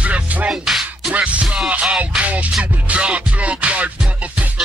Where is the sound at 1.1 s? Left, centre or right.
Right.